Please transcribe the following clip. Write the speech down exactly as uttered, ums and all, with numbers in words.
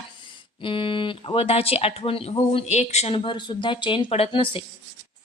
वधाची आठवण होऊन एक क्षणभरसुद्धा चैन पडत नसे.